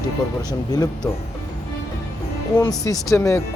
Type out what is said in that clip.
Corporation বিলুপ্ত। কোন সিস্টেমে?